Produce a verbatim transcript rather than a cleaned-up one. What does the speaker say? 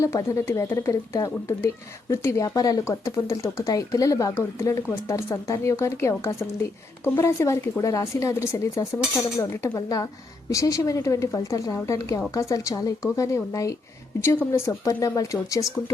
పదోన్నతి, వేతనం పెరుగుతూ ఉంటుంది. వృత్తి వ్యాపారాలు కొత్త పుంతలు తొక్కుతాయి. పిల్లలు బాగా వృద్ధిలోనికి వస్తారు. సంతాన యోగానికి అవకాశం ఉంది. కుంభరాశి వారికి కూడా రాశినాథుడు శని దశమ స్థానంలో ఉండటం వలన విశేషమైనటువంటి ఫలితాలు రావడానికి అవకాశాలు చాలా ఎక్కువగానే ఉన్నాయి. ఉద్యోగంలో స్వపరిణామాలు చోటు చేసుకుంటూ.